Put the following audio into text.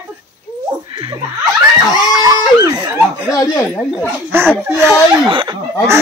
അടിയായി അടിയായി അടിയായി.